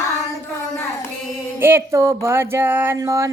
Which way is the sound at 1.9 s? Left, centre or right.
Right.